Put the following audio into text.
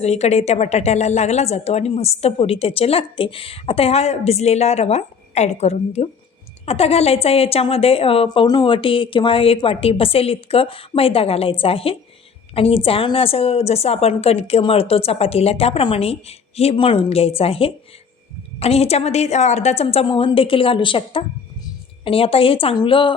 सगळीकडे त्या बटाट्याला लागला जातो आणि मस्त पुरी त्याचे लागते. आता ह्या भिजलेला रवा ॲड करून घेऊ. आता घालायचा आहे याच्यामध्ये पाऊण वाटी किंवा एक वाटी बसेल इतकं मैदा घालायचा आहे. आणि छान असं जसं आपण कणक मळतो चपातीला त्याप्रमाणे हे मळून घ्यायचं आहे. आणि ह्याच्यामध्ये अर्धा चमचा मोहन देखील घालू शकता. आणि आता हे चांगलं.